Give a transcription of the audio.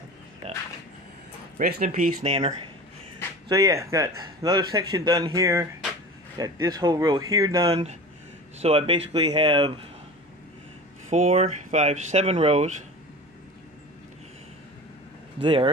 Yeah. Rest in peace, Nanner. So yeah, got another section done here. Got this whole row here done. So I basically have 4, 5, 7 rows there.